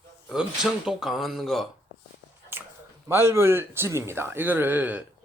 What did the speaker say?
엄청 독 강한 거 말벌 집입니다. 이거를.